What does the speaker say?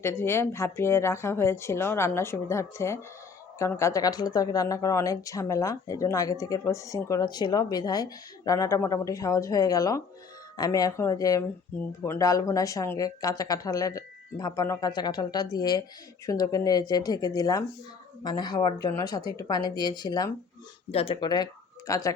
ধুয়ে ভাপিয়ে রাখা হয়েছিল রান্নার সুবিধার্থে, কারণ কাঁচা কাঁঠালের তরকারি রান্না করা অনেক ঝামেলা, এই জন্য আগে থেকে প্রসেসিং করা ছিল বিধায় রান্নাটা মোটামুটি সহজ হয়ে গেল। আমি এখন ওই যে ডাল ভুনার সঙ্গে কাঁচা কাঁঠালের ভাপানো কাঁচা কাঁঠালটা দিয়ে সুন্দর করে নেড়ে ঢেকে দিলাম, মানে হওয়ার জন্য। সাথে একটু পানি দিয়েছিলাম যাতে করে কাঁচা।